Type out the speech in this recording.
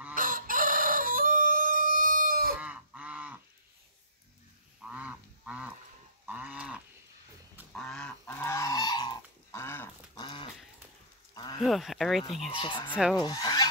Oh, everything is just so